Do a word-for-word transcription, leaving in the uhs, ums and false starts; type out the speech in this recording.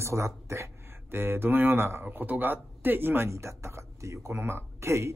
育って、で、どのようなことがあって今に至ったかっていう、このまあ、経緯。